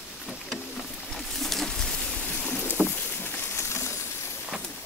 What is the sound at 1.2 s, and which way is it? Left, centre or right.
Boat, centre.